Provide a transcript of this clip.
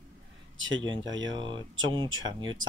切完就要中場要。